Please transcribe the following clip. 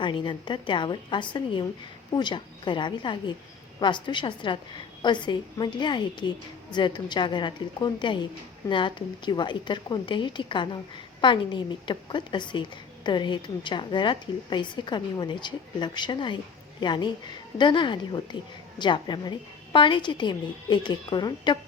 आणि नंतर त्यावर आसन घेऊन पूजा करावी लागेल. वास्तुशास्त्रात असे म्हटले आहे की जर तुमच्या घरातील कोणत्याही नळातून किंवा इतर कोणत्याही ठिकाणाहून पाणी नेहमी टपकत असेल तर हे तुमच्या घरातील पैसे कमी होण्याचे लक्षण आहे. याने धनहानी होते. ज्याप्रमाणे पाण्याचे थेंबे एक एक करून टपकत.